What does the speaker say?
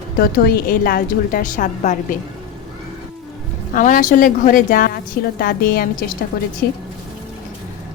ততই এই লাল ঝোলটার স্বাদ বাড়বে। আমার আসলে ঘরে যা ছিল তা দিয়ে আমি চেষ্টা করেছি।